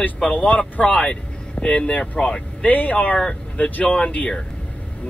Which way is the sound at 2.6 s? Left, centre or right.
Left.